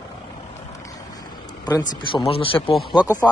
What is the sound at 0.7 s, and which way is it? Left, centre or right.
Vehicle, centre.